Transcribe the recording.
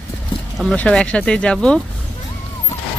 আমরা সব একসাথে যাব।